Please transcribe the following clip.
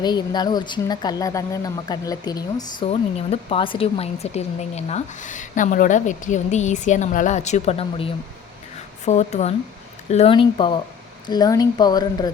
இருந்தாலும் ஒரு சின்ன கல்லாக தாங்க நம்ம கண்ணில் தெரியும். ஸோ நீங்கள் வந்து positive mind set இருந்தீங்கன்னா நம்மளோட வெற்றியை வந்து ஈஸியாக நம்மளால் அச்சீவ் பண்ண முடியும். Fourth one, learning power. Learning பவருன்றது.